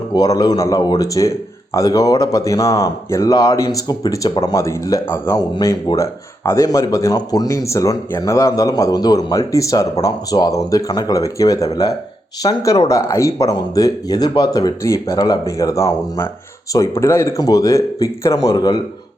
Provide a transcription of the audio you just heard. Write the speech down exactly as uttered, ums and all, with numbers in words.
ஓரளவு நல்லா ஓடுச்சு. அதுக்கோட பார்த்தீங்கன்னா எல்லா ஆடியன்ஸுக்கும் பிடிச்ச படமாக அது இல்லை, அதுதான் உண்மையும் கூட. அதே மாதிரி பார்த்தீங்கன்னா பொன்னியின் செல்வன் என்னதான் இருந்தாலும் அது வந்து ஒரு மல்டி ஸ்டார் படம். ஸோ அதை வந்து கணக்கில் வைக்கவே தேவையில்லை. சங்கரோட ஐ படம் வந்து எதிர்பார்த்த வெற்றியை பெறலை அப்படிங்கிறது தான் உண்மை. ஸோ இப்படிலாம் இருக்கும்போது விக்ரம் அவர்கள்